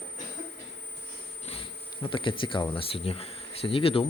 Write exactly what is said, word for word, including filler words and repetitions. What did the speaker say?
Ну, таке цікаве у нас сьогодні. Сьогодні відео.